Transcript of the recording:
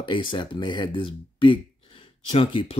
ASAP, and they had this big chunky